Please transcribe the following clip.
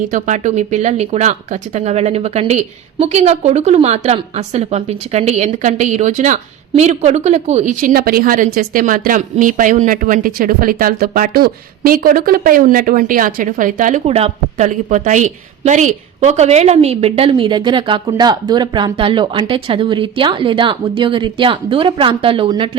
మీతో పాటు మీ పిల్లల్ని కూడా ఖచ్చితంగా వెళ్ళనివ్వకండి. ముఖ్యంగా కొడుకులు మాత్రం అస్సలు పంపించకండి. ఎందుకంటే ఈ రోజున మీరు కొడుకులకు ఈ చిన్న పరిహారం చేస్తే మాత్రం మీపై ఉన్నటువంటి చెడు ఫలితాలతో పాటు మీ కొడుకులపై ఉన్నటువంటి ఆ చెడు ఫలితాలు కూడా తొలగిపోతాయి. మరి ఒకవేళ మీ బిడ్డలు మీ దగ్గర కాకుండా దూర ప్రాంతాల్లో, అంటే చదువు రీత్యా లేదా ఉద్యోగ రీత్యా దూర ప్రాంతాల్లో ఉన్నట్లయితే.